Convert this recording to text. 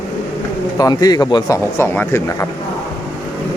ตอนที่ขบวน 262 มาถึงนะครับ